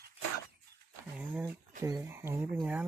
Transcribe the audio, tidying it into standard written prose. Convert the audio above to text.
അതിനിപ്പോൾ ഞാൻ.